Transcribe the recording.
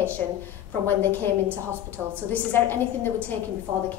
From when they came into hospital. So this is anything they were taking before they